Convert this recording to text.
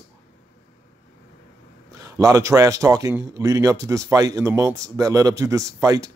A lot of trash talking leading up to this fight in the months that led up to this fight.